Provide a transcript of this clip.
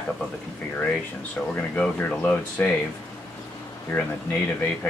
Of the configuration. So we're going to go here to load save here in the native